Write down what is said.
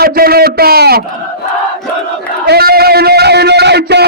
জনতা, লড়াই লড়াই লড়াই।